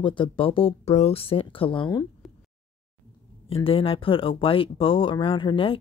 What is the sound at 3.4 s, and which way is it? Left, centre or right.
Speech, left.